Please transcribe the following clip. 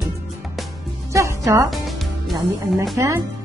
تحت يعني المكان.